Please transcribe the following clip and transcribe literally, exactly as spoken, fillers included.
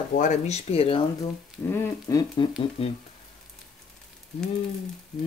Agora me esperando. Hum, hum, hum, hum, hum. Hum,